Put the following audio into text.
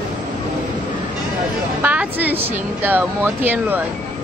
八字形的摩天轮。